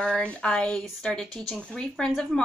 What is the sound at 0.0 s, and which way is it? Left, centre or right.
Speech, centre.